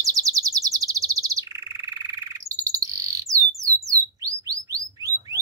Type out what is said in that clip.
(no speech)